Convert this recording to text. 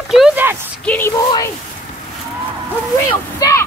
Do that, skinny boy! I'm real fat!